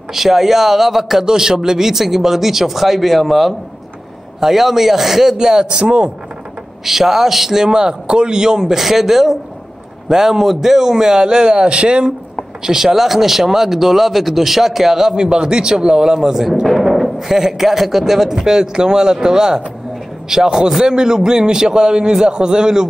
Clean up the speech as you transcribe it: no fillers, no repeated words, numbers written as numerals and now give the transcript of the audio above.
שהיה הרב הקדוש רב לוי יצחק מברדיצ'וב חי בימיו, היה מייחד לעצמו שעה שלמה כל יום בחדר, והיה מודה ומהלל להשם ששלח נשמה גדולה וקדושה כהרב מברדיצ'וב לעולם הזה. ככה כותב התפארת שלמה על התורה, שהחוזה מלובלין, מי שיכול להבין מי זה החוזה מלובלין.